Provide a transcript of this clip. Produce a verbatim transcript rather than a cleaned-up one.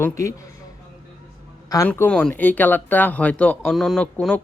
কি আনকমন এই কালারটা হয়তো অন্য অন্য কোনো।